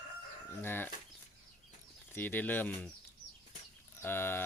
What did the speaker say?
นะฮะ ที่ได้เริ่ม